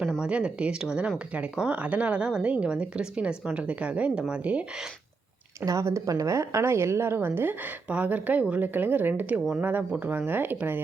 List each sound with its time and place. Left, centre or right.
0.2 s a woman's voice: centre
5.6 s a woman's voice: right